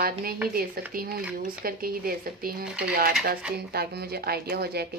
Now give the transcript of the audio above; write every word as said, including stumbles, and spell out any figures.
बाद में ही दे सकती हूँ, यूज़ करके ही दे सकती हूँ कोई आठ दस दिन, ताकि मुझे आइडिया हो जाए कि।